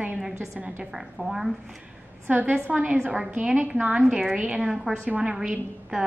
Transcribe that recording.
They're just in a different form. So this one is organic non-dairy, and then of course you want to read the